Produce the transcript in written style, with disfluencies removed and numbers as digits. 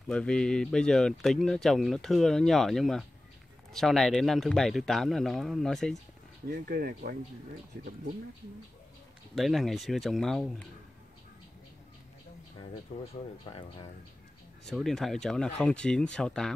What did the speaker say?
Bởi vì bây giờ tính nó trồng nó thưa nó nhỏ, nhưng mà sau này đến năm thứ 7 thứ 8 là nó sẽ. Những cây này của anh chỉ tầm 4 mét. Đấy là ngày xưa trồng mau. À, cho chú số điện thoại của Hà. Số điện thoại của cháu là 0968.